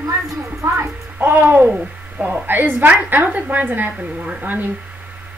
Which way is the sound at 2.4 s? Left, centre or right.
Right.